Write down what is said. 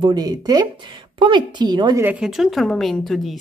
Volete. Pomettino, direi che è giunto il momento di